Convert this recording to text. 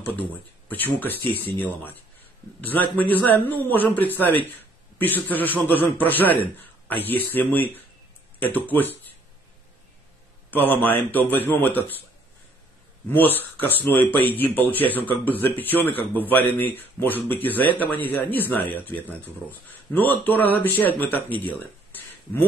Подумать, почему костей себе не ломать? Знать мы не знаем, ну, можем представить, пишется же, что он должен быть прожарен. А если мы эту кость поломаем, то возьмем этот мозг костной и поедим, получается он как бы запеченный, как бы вареный, может быть, из-за этого нельзя. Не знаю ответ на этот вопрос. Но Тора обещает, мы так не делаем.